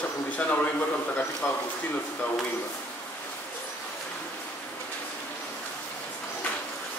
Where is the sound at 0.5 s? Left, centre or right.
Centre.